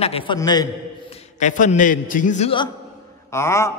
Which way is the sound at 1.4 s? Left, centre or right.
Left.